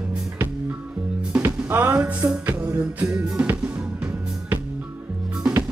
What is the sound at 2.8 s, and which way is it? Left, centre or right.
Music, centre.